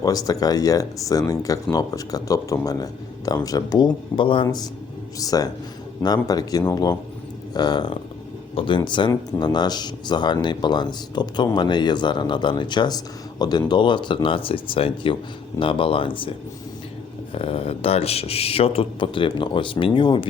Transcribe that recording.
Ось така є синенька кнопочка. Тобто в мене там вже був баланс, все. Нам перекинуло 1 цент на наш загальний баланс. Тобто в мене є зараз на даний час 1 долар 13 центів на балансі. Далі, що тут потрібно? Ось меню.